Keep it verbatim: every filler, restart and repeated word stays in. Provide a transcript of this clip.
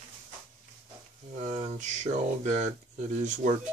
and show that it is working.